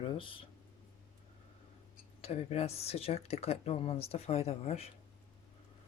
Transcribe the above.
Tabi biraz sıcak, dikkatli olmanızda fayda var.